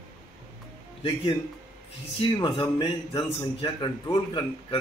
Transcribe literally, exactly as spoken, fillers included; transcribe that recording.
लेकिन किसी भी मजहब में जनसंख्या कंट्रोल कर,